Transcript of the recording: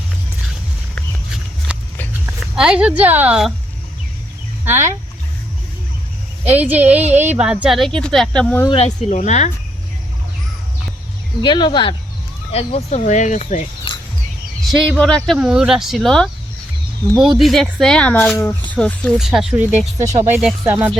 এই সূর্য, হ্যাঁ, এই যে এই এই বাজারে কিন্তু একটা ময়ূর আইছিল না, গেল বার, এক বছর হয়ে গেছে। সেই বড় একটা ময়ূর আসছিল, বৌদি দেখছে, আমার শ্বশুর শাশুড়ি দেখছে, সবাই দেখছে আমাদের।